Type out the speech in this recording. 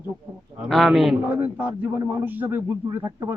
আমিন। তার জীবনে মানুষ হিসাবে ভুল ত্রুটি থাকতে পারে।